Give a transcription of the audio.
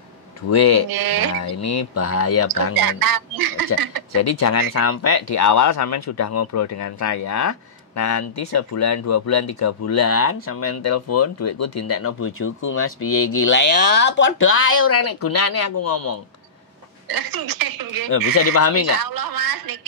Duit. Nah, ini bahaya banget. Jadi jangan sampai di awal sampean sudah ngobrol dengan saya, nanti sebulan, 2 bulan, 3 bulan sampean telepon, "Duitku dientekno bojoku, Mas, piye iki?" Lah ya padha ae, ora enek gunane aku ngomong. Nggih. Nah, bisa dipahami nggak? Insyaallah, Mas, niki.